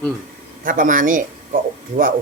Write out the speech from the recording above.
ถ้าประมาณนี้ก็ถือว่าโอ